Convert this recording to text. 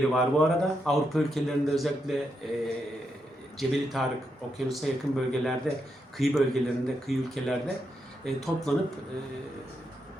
Var bu arada. Avrupa ülkelerinde özellikle Cebeli Tarık, okyanusa yakın bölgelerde, kıyı bölgelerinde, kıyı ülkelerde toplanıp.